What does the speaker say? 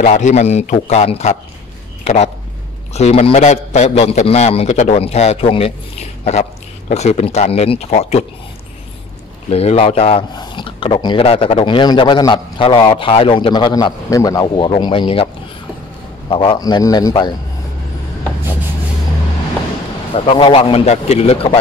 ลาที่มันถูกการขัด กระดาษ คือมันไม่ได้โดนเต็มหน้ามันก็จะโดนแค่ช่วงนี้นะครับก็คือเป็นการเน้นเฉพาะจุด หรือเราจะ กระดกนี้ก็ได้แต่กระดกนี้มันจะไม่ถนัดถ้าเราเอาท้ายลงจะไม่ค่อยถนัดไม่เหมือนเอาหัวลงไปอย่างนี้ครับ เราก็เน้นไป แต่ต้องระวังมันจะกินลึกเข้าไป